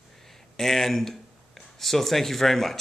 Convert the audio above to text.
And so thank you very much.